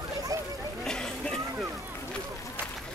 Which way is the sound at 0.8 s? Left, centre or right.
Centre.